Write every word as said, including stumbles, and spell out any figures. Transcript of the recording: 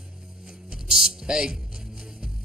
Psst, hey.